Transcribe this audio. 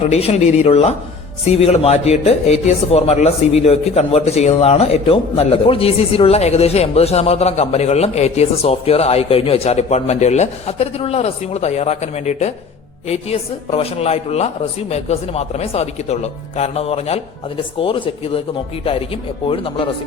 Traditional രീതിയിലുള്ള സിവികൾ മാറ്റിയിട്ട് ATS ഫോർമാറ്റുള്ള സിവിയിലേക്ക് convert ചെയ്യുന്നതാണ് ഏറ്റവും നല്ലത്. ഇപ്പോൾ ജിസിസിയിലുള്ള ഏകദേശം 80 ശതമാനത്തോളം കമ്പനികളിലും ATS software ആയി കഴിഞ്ഞു HR ഡിപ്പാർട്ട്മെന്റുകളിൽ. അത്തരത്തിലുള്ള റെസ്യൂമുകൾ തയ്യാറാക്കാൻ വേണ്ടിയിട്ട് ATS professional ആയിട്ടുള്ള റെസ്യൂം മേക്കേഴ്സിന് മാത്രമേ സാധിക്കത്തുള്ളൂ. കാരണം എന്ന് പറഞ്ഞാൽ അതിന്റെ സ്കോർ ചെക്ക് ചെയ്ത് നോക്കിയിട്ടായിരിക്കും എപ്പോഴും നമ്മൾ റെസ്യൂം.